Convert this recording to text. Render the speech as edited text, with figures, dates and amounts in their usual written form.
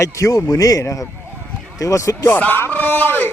คิวมือนี้นะครับ ถือว่าสุดยอด 300